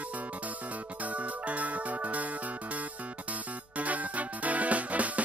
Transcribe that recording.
(no speech)